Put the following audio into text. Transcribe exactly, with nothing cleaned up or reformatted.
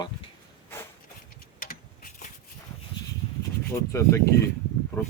Оце такі.